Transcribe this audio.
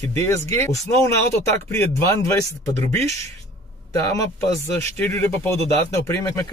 DSG. Osnovni avto tak pride 22 pa drobiž, ta ima pa za 4 ure pa pol dodatne opreme.